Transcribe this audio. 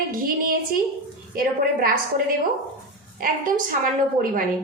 ঘি নিয়েছি, এর ওপরে ব্রাশ করে দেব একদম সামান্য পরিমাণে।